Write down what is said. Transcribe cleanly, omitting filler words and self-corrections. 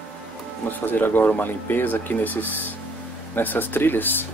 Vamos fazer agora uma limpeza aqui nessas trilhas.